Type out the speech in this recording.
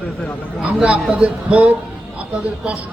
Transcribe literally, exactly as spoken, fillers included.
আমরা আপনাদের ক্ষোভ, আপনাদের কষ্ট।